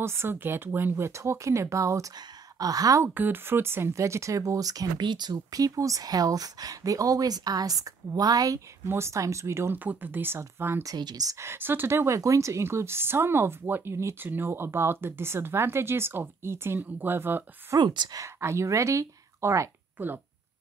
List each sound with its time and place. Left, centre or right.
0.0 s speech: right
3.0 s speech: right
5.0 s speech: right
8.8 s speech: right
11.0 s speech: right
11.3 s speech: right
12.2 s speech: right
17.7 s speech: right
18.1 s speech: right